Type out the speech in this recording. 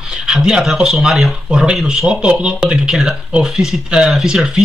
Haddii aad tahay qof Soomaaliya oo raba inuu soo booqdo waddanka Canada oo visitor.